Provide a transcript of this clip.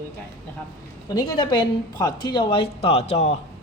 ใกล้ๆนะครับ ตัวนี้ก็จะเป็นพอร์ตที่จะไว้ต่อจอ